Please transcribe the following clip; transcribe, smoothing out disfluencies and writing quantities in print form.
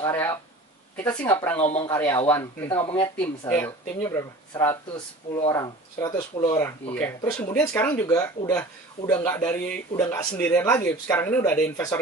Kita sih nggak pernah ngomong karyawan, kita ngomongnya tim selalu. Ya, timnya berapa? 110 orang. 110 orang. Iya. Oke. Terus kemudian sekarang juga udah nggak sendirian lagi. Sekarang ini udah ada investor.